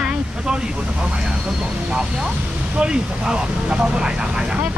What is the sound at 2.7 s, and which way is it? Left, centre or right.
Speech, centre.